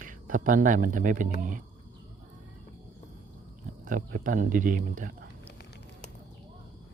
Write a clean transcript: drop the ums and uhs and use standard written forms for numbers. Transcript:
ถ้าปั้นได้มันจะไม่เป็นอย่างนี้ ถ้าไปปั้นดีๆมันจะ